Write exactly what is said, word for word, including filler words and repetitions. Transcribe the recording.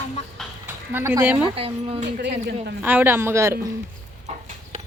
ఇదేమో ఆవిడ అమ్మగారు.